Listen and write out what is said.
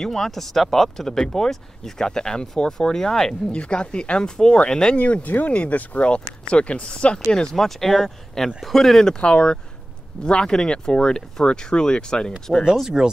You want to step up to the big boys? You've got the M440i, you've got the M4, and then you do need this grill so it can suck in as much air and put it into power, rocketing it forward for a truly exciting experience. Well, those grills